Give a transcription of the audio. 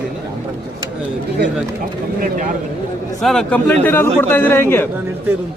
Clear ಆಗಿ. Sir, complaint ಏನಾದ್ರು ಕೊಡ್ತಾ ಇದೀರಾ ಹೆಂಗೆ? ನಾನು ಹೇಳ್ತಾ ಇರೋದು.